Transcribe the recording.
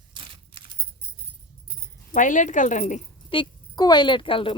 Violet colour అండి, thick violet colour.